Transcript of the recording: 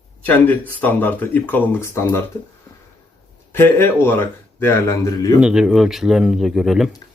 Kendi standartı, ip kalınlık standartı PE olarak değerlendiriliyor. Nedir, ölçülerini de görelim.